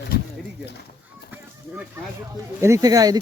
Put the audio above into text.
এদিক থেকে আয়, এদিক।